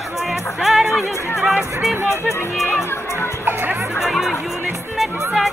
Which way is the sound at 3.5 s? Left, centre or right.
Right.